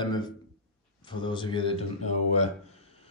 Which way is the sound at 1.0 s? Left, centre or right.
Centre.